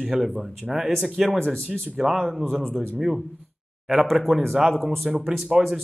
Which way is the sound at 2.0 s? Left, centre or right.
Centre.